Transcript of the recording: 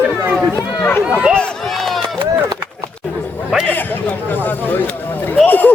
Поехали!